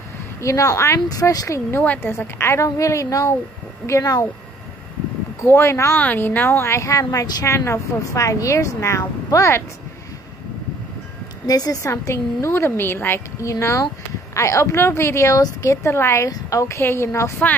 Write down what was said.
You know, I'm freshly new at this. Like, I don't really know, you know, going on, you know. I had my channel for 5 years now, but this is something new to me. Like, you know, I upload videos, get the likes, okay, you know, fine.